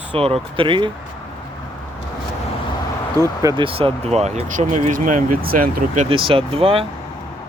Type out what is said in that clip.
43, тут 52. Якщо ми візьмемо від центру 52,